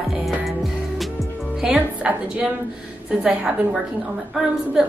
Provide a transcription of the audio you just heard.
And pants at the gym since I have been working on my arms a bit.